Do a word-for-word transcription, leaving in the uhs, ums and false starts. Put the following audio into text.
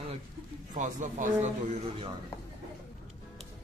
Fazla fazla doyurur yani.